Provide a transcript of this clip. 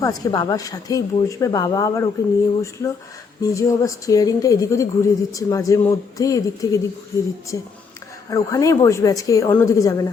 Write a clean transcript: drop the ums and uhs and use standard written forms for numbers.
আজকে বাবার সাথেই বসবে, বাবা আবার ওকে নিয়ে বসলো, নিজেও আবার স্টিয়ারিংটা এদিক ওদিক ঘুরিয়ে দিচ্ছে, মাঝে মধ্যেই এদিক থেকে এদিক ঘুরিয়ে দিচ্ছে। আর ওখানেই বসবে আজকে, অন্যদিকে যাবে না।